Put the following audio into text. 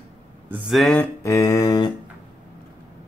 זה.